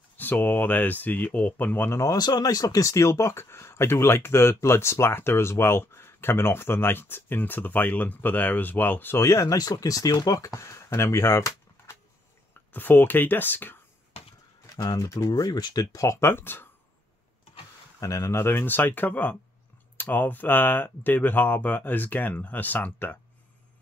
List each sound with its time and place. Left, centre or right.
0.2 s speech: left
1.9 s speech: left
2.1 s speech: left
9.1 s speech: left
10.5 s speech: left
12.7 s speech: left
14.8 s speech: left
18.0 s speech: left